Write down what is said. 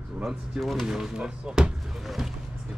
So, dann sieht hier auch nicht aus, ne?